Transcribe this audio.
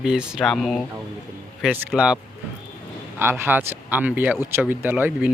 Beach, Ramu press club, Alhaj Ambia উচ্চ বিদ্যালয়, বিভিন্ন।